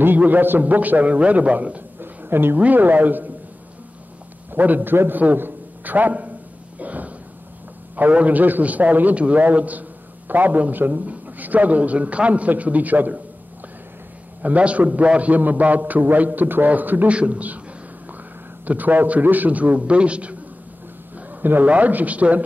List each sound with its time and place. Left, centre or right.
0.2 s a man's voice: right
2.0 s a sound: right
2.6 s a man's voice: right
4.5 s a man's voice: right
6.8 s a sound: right
7.9 s a man's voice: right
14.4 s a man's voice: right
17.1 s a man's voice: right
18.7 s a man's voice: right
21.3 s a man's voice: right